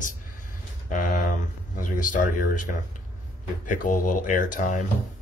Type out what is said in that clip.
As we get started here, we're just gonna give Pickle a little air time.